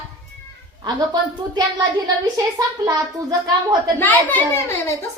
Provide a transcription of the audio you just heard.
अगं पण तू त्यांना दिलं, विषय संपला. तुझं काम होतं नाही नाही. द्यायचं. नाही नाही नाही, तसं.